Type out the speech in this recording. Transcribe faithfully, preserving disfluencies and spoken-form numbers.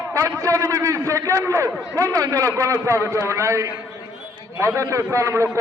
పద్దెనిమిది సెకండ్లు ముందంజలో కొనసాగుతూ ఉన్నాయి. మొదటి స్థానంలో.